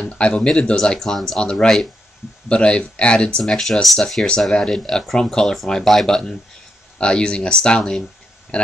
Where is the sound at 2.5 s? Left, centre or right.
Centre.